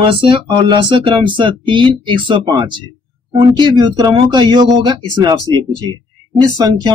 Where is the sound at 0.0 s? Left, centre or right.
Centre.